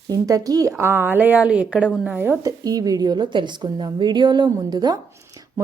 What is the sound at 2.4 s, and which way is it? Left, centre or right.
A woman's voice, right.